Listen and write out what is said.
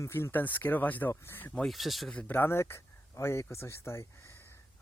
Film ten skierować do moich przyszłych wybranek. Ojejku, coś tutaj.